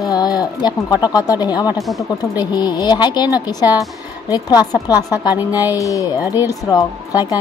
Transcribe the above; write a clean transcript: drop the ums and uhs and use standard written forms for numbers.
Yaphang kotor kotor de hi, omo kuthuk kuthuk de hi, hai khe no kisa rik phlasa phlasa kanwi nai reels rok khlaikha.